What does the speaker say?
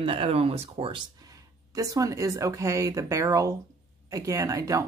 And that other one was coarse. This one is okay. The barrel, again, I don't